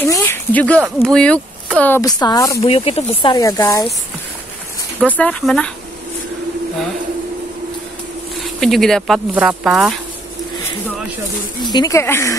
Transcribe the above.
Ini juga büyük besar, büyük itu besar ya guys. Göster mana? Aku juga dapat beberapa. Ini kayak.